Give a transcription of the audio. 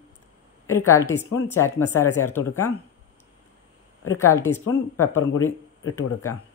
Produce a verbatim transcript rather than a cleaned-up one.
ഒരു കാൽ teaspoon chat masala ചേർത്ത് കൊടുക്കാം. ഒരു കാൽ ടീസ്പൂൺ പെപ്പറും കൂടി ഇട്ട് കൊടുക്കാം.